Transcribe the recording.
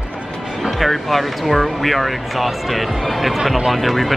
Harry Potter tour, we are exhausted. It's been a long day. We've been